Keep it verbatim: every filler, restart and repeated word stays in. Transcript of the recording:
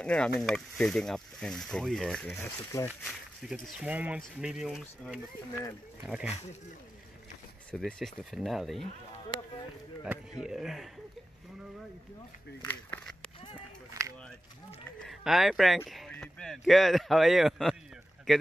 No, I mean like building up and going Oh yeah, forward. Yeah. That's the plan. You got the small ones, mediums, and then the finale. Okay. So this is the finale right here. Pretty good. Hi, Frank. Good. How are you? Good.